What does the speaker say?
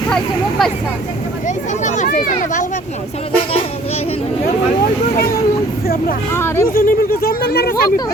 খাইছে মুখ পাইছা। দুজনে মিলে জন্মের।